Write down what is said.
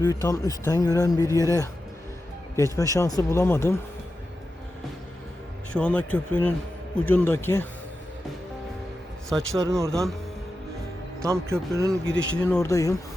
Tam üstten gören bir yere geçme şansı bulamadım. Şu anda köprünün ucundaki saçların oradan tam köprünün girişinin oradayım.